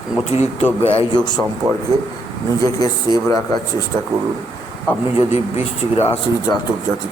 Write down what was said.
অতিরিক্ত ব্যয়যোগ সম্পর্কে নিজেকে সেভ রাখার চেষ্টা করুন। আপনি যদি বৃশ্চিক রাশির জাতক জাতিকা।